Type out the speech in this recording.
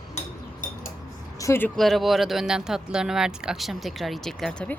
Çocuklara bu arada önden tatlılarını verdik. Akşam tekrar yiyecekler tabii.